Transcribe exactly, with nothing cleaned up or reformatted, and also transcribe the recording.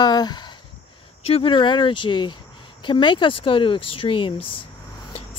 Uh, Jupiter energy can make us go to extremes.